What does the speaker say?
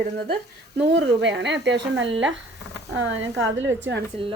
വരുന്നത് 100 രൂപയാണ്. അത്യാവശ്യം നല്ല, ഞാൻ കാതിൽ വെച്ച് കാണിച്ചില്ലല്ലോ.